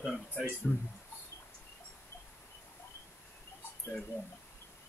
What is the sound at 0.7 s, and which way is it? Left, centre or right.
Speech, centre.